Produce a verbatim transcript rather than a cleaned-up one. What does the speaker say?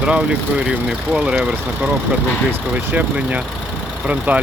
Гідравлікою, рівний пол, реверсна коробка, двохдискове зчеплення, фронтальне.